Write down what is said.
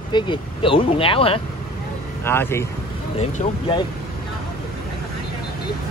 Cái gì? Cái ủi quần áo hả? À thì em xuống dây.